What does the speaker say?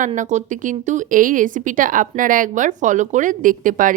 রান্না করতে কিন্তু এই রেসিপিটা আপনারা একবার ফলো করে দেখতে পারেন।